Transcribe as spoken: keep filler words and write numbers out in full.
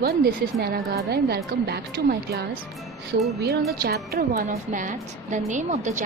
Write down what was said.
Everyone, this is Naina Gaba and welcome back to my class. So we are on the chapter one of maths. The name of the chapter.